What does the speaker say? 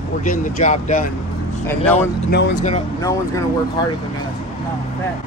We're getting the job done, and no one's gonna work harder than us. No, fact.